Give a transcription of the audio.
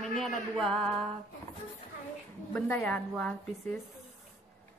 Ini ada dua benda ya, dua pieces.